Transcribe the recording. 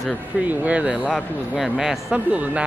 They're pretty aware that a lot of people is wearing masks. Some people is not.